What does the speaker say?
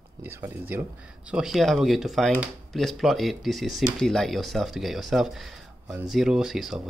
This one is 0. So here I'm going to find, please plot it. This is simply like yourself to get yourself 1 0, 6 over.